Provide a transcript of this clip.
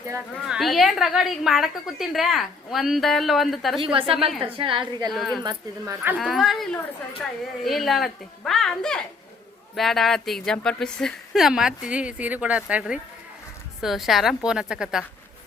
ಈಗ ಏನ್ ರಗಡ್ ಈಗ ಮಾಡಕ ಕೂತೀನ್ರ, ಒಂದಲ್ಲ ಒಂದು ಈಗ ಹೊಸ ಬಂದ್ ತರ್ಸ್ಯಾಳ ಆಳ್ರಿ, ಈಗ ಅಲ್ಲಿ ಹೋಗಿನ್ ಮತ್ತೆ ಇದನ್ ಮಾಡ್ತಾರ. ಇಲ್ಲ ಅಳತ್ತಿ. ಬಾ ಅಂದೆ. ಬ್ಯಾಡ ಆಳತ್ತಿ. ಈಗ ಜಂಪರ್ ಪೀಸ್ ನಮ್ಮ ಅತ್ತಿ ಸೀರೆ ಕೊಡತ್ತಾಳ್ರಿ. So ಶಾರಾಮ್ phone ಹಚ್ಚಕತ್ತ.